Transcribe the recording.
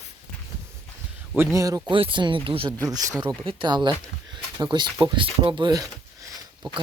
Однією рукою це не дуже зручно робити, але якось спробую.